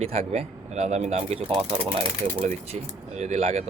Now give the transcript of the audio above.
থাকবে। এটা আমি দাম কিছু কমাতে পারবো না, আগে থেকে বলে দিচ্ছি। যদি লাগে তো।